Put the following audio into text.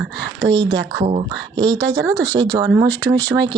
তো এই দেখো, এইটা জানো তো সেই জন্মাষ্টমীর সময়।